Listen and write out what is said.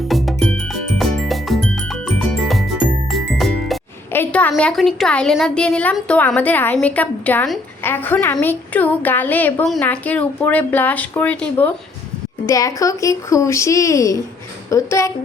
এই তো আমি এখন একটু আইলাইনার দিয়ে নিলাম। তো আমাদের আই মেকআপ ডান। এখন আমি একটু গালে এবং নাকের উপরে ব্লাশ করে নিব। দেখো কি খুশি, ও তো।